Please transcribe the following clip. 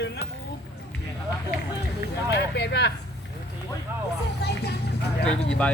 เปลี่ยนป่ะ ตีไปกี่ใบ